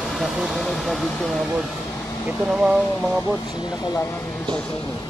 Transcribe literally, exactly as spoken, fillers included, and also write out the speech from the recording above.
Sa susunod na video mga boards. Ito naman mga boards, hindi na kailangan isa sa inyo.